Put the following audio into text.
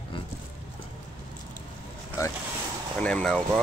Rồi, anh em nào có.